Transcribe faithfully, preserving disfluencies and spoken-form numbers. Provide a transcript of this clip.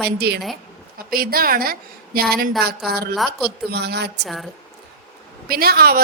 Comment ചെയ്യണേ. അപ്പോൾ ഇതാണ് ഞാൻ ഉണ്ടാക്കാറുള്ള കൊത്തുമാങ്ങ അച്ചാർ. പിന്നെ അവ.